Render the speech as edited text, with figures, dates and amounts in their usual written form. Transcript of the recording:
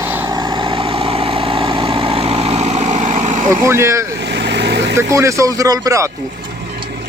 Ogólnie te kuny są z Rolbratu.